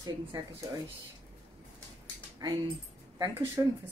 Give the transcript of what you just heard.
Deswegen sage ich euch ein Dankeschön fürs